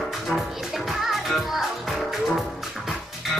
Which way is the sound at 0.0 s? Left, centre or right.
Centre.